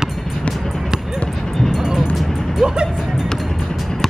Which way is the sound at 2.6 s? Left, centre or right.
Centre.